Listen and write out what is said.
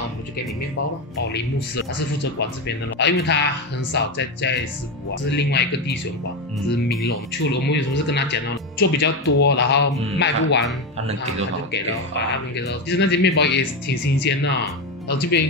我们就给你面包了。哦，林牧师他是负责管这边的咯，啊，因为他很少在师傅啊，是另外一个弟兄管，是明龙。除了我们有什么事跟他讲哦，做比较多，然后卖不完，他能给多少就给了，啊，他能给多少。其实那些面包也挺新鲜的，然后这边。